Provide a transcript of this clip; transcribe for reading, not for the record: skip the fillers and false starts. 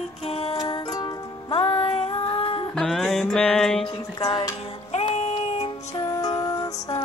My. Guardian angels.